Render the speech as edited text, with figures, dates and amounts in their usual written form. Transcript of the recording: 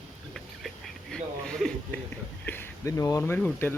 ഇത് നോർമൽ കുട്ടിയല്ല.